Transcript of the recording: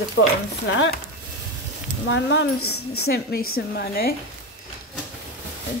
The bottom flat. My mum's sent me some money.